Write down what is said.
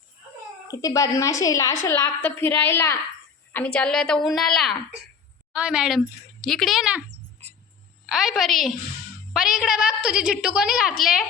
किती बदमाश आहे, असं लागतं फिरायला. आम्ही चाललोय आता उन्हाला. अय मॅडम, इकडे ये ना. अय परी, परी, इकडे बघ, तुझे झिट्टू कोणी घातले?